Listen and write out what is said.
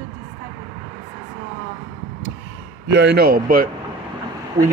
This type of things. So Yeah, I know, but when